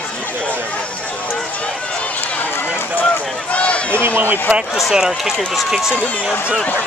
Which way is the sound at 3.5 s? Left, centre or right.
Left.